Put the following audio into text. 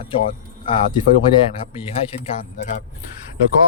จอดติดไฟลงไฟแดงนะครับ มีให้เช่นกันนะครับ แล้วก็